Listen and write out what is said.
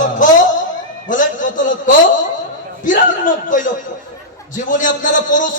লক্ষ? বলেন কত লক্ষ? 92 লক্ষ। জীবনে আপনারা।